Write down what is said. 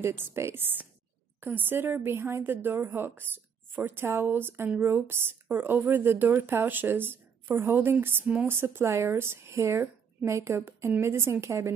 Space. Consider behind the door hooks for towels and ropes, or over the door pouches for holding small suppliers, hair, makeup, and medicine cabinet.